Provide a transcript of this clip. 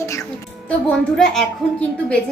তো বন্ধুরা এখন কিন্তু বেজে